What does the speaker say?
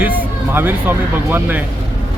जिस महावीर स्वामी भगवान ने।